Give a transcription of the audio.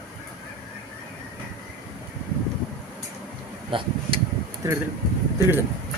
తిరుగు తిరుగు తిరుగు.